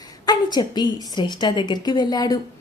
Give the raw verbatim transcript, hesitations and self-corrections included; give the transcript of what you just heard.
అని చెప్పి శ్రేష్ఠ దగ్గరికి వెళ్ళాడు.